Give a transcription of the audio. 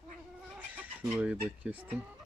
Şurayı da kestim.